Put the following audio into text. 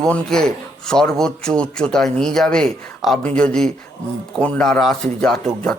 জীবনকে সর্বোচ্চ উচ্চতায় নিয়ে যাবে আপনি যদি কন্যা রাশির জাতক।